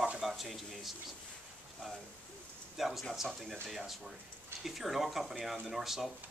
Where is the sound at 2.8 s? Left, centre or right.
Centre.